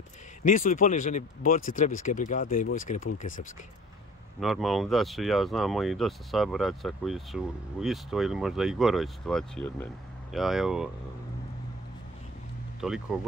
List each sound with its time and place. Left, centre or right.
0.4 s speech: left
4.4 s speech: centre
12.8 s speech: centre